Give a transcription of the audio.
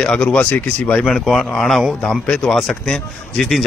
अगरुआ से किसी भाई बहन को आना हो धाम पे तो आ सकते हैं। जिस दिन।